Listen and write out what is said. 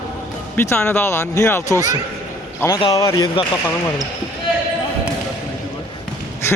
Bir tane daha lan. Niye 6 olsun? Ama daha var, 7 dakika falan var.